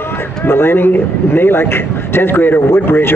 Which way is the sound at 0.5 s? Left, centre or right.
Left.